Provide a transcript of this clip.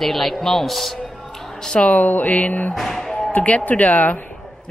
They like most. So to get to the